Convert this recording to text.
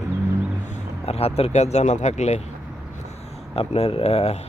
আর হাতের কাজ জানা থাকলে আপনার।